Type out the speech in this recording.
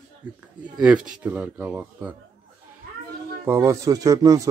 Ev tikdilər qabaqda. Baba sökəndən sonra.